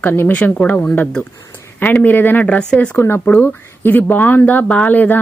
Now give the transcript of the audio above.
నిమిషం కూడా ఉండద్దు. అండ్ మీరు ఏదైనా డ్రెస్ వేసుకున్నప్పుడు ఇది బాగుందా బాగాలేదా.